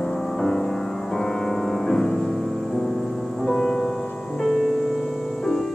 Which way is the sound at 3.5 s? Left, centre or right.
Centre.